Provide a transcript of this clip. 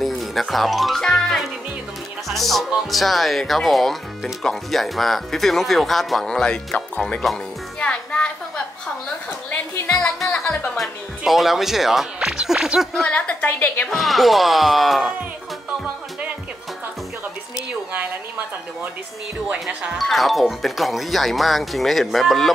นี่นะครับ ใช่ ดิสนีย์อยู่ตรงนี้นะคะทั้งสองกล่องเลย ใช่ครับผมเป็นกล่องที่ใหญ่มากพี่ฟิล์มน้องฟิวคาดหวังอะไรกับของในกล่องนี้ อยากได้พวกแบบของเรื่องของเล่นที่น่ารักน่ารักอะไรประมาณนี้ โตแล้วไม่ใช่เหรอ โตแล้วแต่ใจเด็กไงพ่อ ว้า ใช่คนโตบางคนก็ยังเก็บของสะสมเกี่ยวกับดิสนีย์อยู่ไง แล้วนี่มาจาก The Walt Disney ด้วยนะคะ ครับผมเป็นกล่องที่ใหญ่มากจริงนะเห็นไหมมัน